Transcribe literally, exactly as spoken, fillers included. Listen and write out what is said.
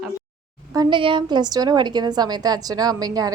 പണ്ട് ഞാൻ പ്ലസ് ടുവിന് പഠിക്കുന്ന സമയത്ത് അച്ഛനും അമ്മയും ഞാനും.